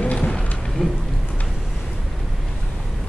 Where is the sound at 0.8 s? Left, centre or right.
Centre.